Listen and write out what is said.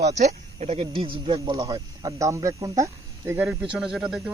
আছে, এটাকে disc brake বলা হয়। আর ড্রাম ব্রেক কোনটা? এই গাড়ির পিছনে যেটা দেখতে